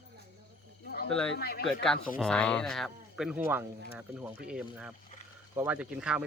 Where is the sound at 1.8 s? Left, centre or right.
Centre.